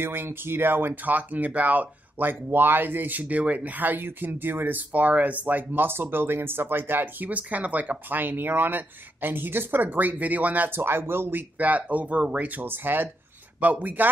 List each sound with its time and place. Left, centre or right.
0.0 s speech: right
1.0 s speech: right
7.2 s speech: right
10.8 s speech: right
11.5 s speech: right
12.6 s speech: right
13.6 s speech: right